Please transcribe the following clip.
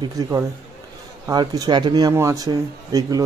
বিক্রি করে। আর কিছু অ্যাডেনিয়ামও আছে, এইগুলো।